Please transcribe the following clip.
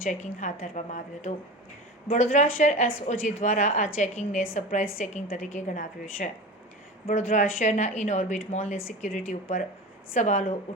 Checking હાથ ધરવામાં આવ્યું હતું. વડોદરા શહેર એસઓજી દ્વારા આ ચેકિંગને સરપ્રાઇઝ ચેકિંગ તરીકે ગણાવ્યું છે. વડોદરા શહેરના ઇન ઓર્બિટ મોલની સિક્યુરિટી ઉપર સવાલો.